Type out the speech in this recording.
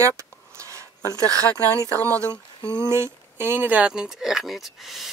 Maar dat ga ik nou niet allemaal doen. Nee, inderdaad niet. Echt niet.